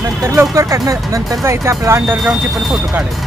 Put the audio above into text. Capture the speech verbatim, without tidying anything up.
नंतर लवकर काढ, नंतर जायचं आपल्याला अंडरग्राऊंडचे पण फोटो काढायचे.